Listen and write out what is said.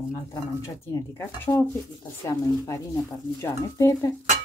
Un'altra manciatina di carciofi, li passiamo in farina, parmigiano e pepe.